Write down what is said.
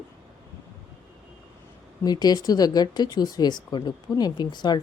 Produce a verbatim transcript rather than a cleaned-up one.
మీ taste తగ్గట్టు చూసి వేసుకోండి ఉప్పు. నేను పింక్ సాల్ట్.